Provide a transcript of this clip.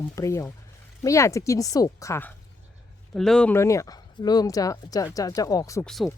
เปรี้ยว ไม่อยากจะกินสุกค่ะ เริ่มแล้วเนี่ย เริ่มจะออกสุกๆ